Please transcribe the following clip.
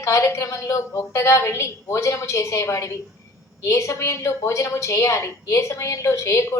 కార్యక్రమంలో భోక్తగా వెళ్ళి భోజనము చేసేవాడివి. ఏ సమయంలో భోజనము చేయాలి, ఏ సమయంలో చేయకూడదు.